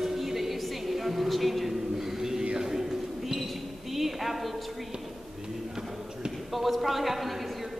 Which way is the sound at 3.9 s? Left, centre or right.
Centre.